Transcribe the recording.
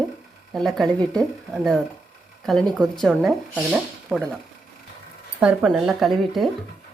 நல்லா கழுவிட்டு அந்த கழனி கொதித்த உடனே அதில் போடலாம். பருப்பை நல்லா கழுவிட்டு.